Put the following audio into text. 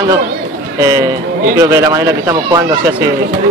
Y creo que de la manera que estamos jugando se hace